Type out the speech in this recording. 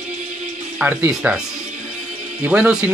artistas. Y bueno, sin